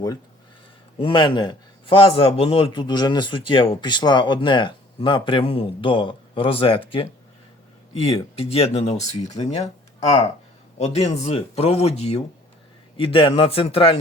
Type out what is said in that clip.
Вольт. У мене фаза або 0, тут уже не суттєво, пішла одне напряму до розетки і під'єднане освітлення, а один з проводів іде на центральний.